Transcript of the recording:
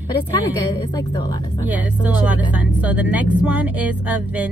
But it's kind of good. It's like still a lot of sun. Yeah, it's still a lot of sun. So the next one is a